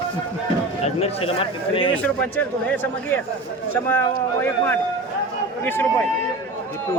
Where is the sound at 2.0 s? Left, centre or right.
Centre.